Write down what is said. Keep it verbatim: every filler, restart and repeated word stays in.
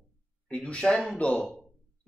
Riducendo.